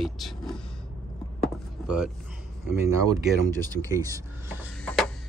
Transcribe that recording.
But I mean, I would get them just in case.